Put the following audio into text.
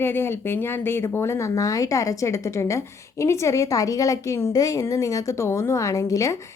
Help ചെയ്യും. ഞാൻ ഇതുപോലെ നന്നായിട്ട് അരച്ചെടുത്തിട്ടുണ്ട്. ഇനി ചെറിയ തരികളൊക്കെ ഉണ്ട് എന്ന് നിങ്ങൾക്ക് തോന്നുവാണെങ്കിൽ